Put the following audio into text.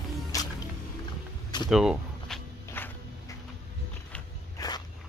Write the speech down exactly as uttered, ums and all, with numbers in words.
Gitu.